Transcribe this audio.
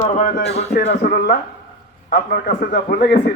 দরবারে যাই বলছে, রাসূলুল্লাহ, আপনার কাছে যা বলে গেছি।